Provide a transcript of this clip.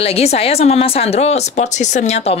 Lagi saya sama Mas Sandro support sistemnya Tom.